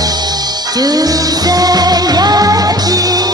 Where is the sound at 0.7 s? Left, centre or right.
Right.